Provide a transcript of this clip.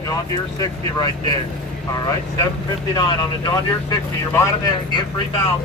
John Deere 60 right there. All right, 759 on the John Deere 60. You're buying them in, get 3,000.